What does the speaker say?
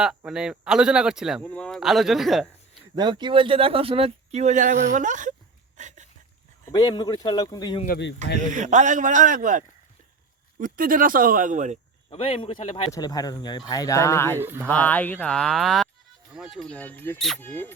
মানে আলোচনা করছিলাম, আলোচনা। দেখো কি বলছে, দেখো শোনো কি বলছে, আর একবার বলো। বে এমনি করে ছাড়লাম কিন্তু ইহুঙ্গাবি ভাইরাল। আর একবার, আর একবার, উত্তেজনা সহ একবারে। আবে এমনি করে ছাড়লে ভাইরাল হয়ে যাবে, ভাইরাল ভাইরাল। আমার ছবি না।